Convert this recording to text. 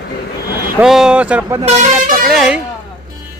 તો સરપંચ રંગાત પકડ્યા.